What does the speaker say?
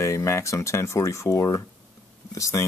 A Maxim 1044. This thing.